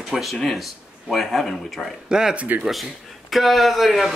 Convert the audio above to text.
The question is, why haven't we tried it? That's a good question. Because I didn't have the